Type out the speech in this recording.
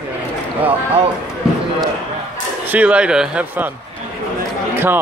Well, I'll see you later. Have fun.